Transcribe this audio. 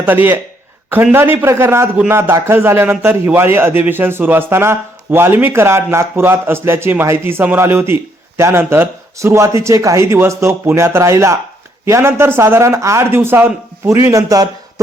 आली आहे. खंडणी प्रकरणात गुन्हा दाखल झाल्यानंतर हिवाळी अधिवेशन सुरू असताना वाल्मिक कराड नागपुरात असल्याची माहिती समोर आली होती. त्यानंतर सुरुवातीचे काही दिवस तो पुण्यात राहिला. यानंतर साधारण 8 दिवसांपूर्वी नंतर.